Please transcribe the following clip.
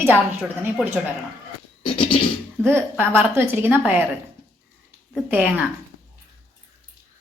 ജാറിലിട്ട് കൊടുത്തന്നെ പൊടിച്ചോണ്ട് വരണം. ഇത് വറുത്ത് വെച്ചിരിക്കുന്ന പയറ്, ഇത് തേങ്ങ.